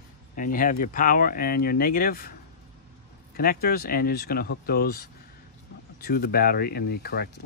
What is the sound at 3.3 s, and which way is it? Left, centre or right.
Speech, left.